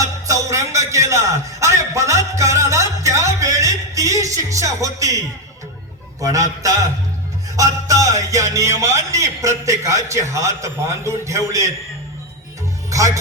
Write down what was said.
चौरंग केला. अरे, बलात्काराला त्यावेळी ती शिक्षा होती, पण आता आता या नियमांनी प्रत्येकाचे हात बांधून ठेवलेत. खाकी.